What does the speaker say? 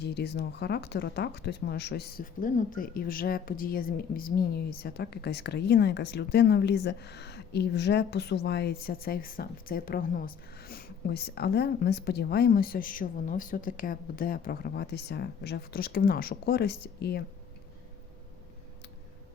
Різного характеру, так, хтось може щось вплинути, і вже подія змінюється, так, якась країна, якась людина влізе, і вже посувається цей прогноз. Ось, але ми сподіваємося, що воно все-таки буде програватися вже трошки в нашу користь і.